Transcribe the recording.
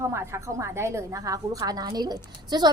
เข้ามาทักเข้ามาได้เลยนะคะ คุณลูกค้านะนี่เลยสวยๆ